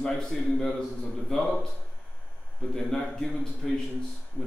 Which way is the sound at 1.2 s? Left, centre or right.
Centre.